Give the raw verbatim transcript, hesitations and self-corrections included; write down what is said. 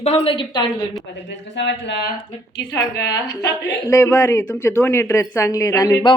भावना gift आणलं मी. माझा dress कसा वाटला नक्की सांगा. लय भारी, तुमचे दोन्ही ड्रेस चांगले आहेत आणि.